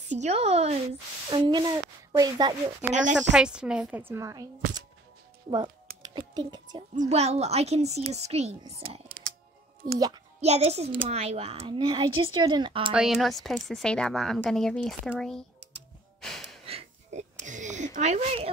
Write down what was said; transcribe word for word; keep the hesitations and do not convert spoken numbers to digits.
It's yours. I'm gonna wait. Is that your? You're not Unless- supposed to know if it's mine. Well, I think it's yours. Well, I can see your screen, so. Yeah. Yeah, this is my one. I just drew an eye. Oh, you're not supposed to say that, but I'm gonna give you three. I wrote.